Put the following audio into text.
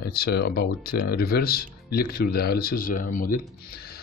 It's about reverse electrodialysis model.